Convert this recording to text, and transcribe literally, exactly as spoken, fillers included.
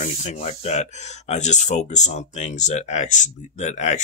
Anything like that. I just focus on things that actually that actually.